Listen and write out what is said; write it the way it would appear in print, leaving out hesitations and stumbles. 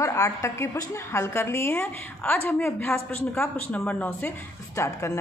8 तक के प्रश्न हल कर लिए हैं। आज हमें अभ्यास प्रश्न का प्रश्न नंबर 9 से स्टार्ट करना।